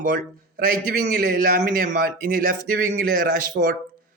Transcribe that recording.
Right വിങ്ങിൽ Lamine Yamal, ഇനി left വിങ്ങിൽ Rashford.